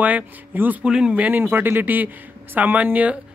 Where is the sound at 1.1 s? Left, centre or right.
Right.